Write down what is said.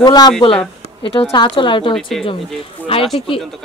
গোলাপ গোলাপ, এটা হচ্ছে আঁচল আর এটা হচ্ছে জমি। আর এটা কি?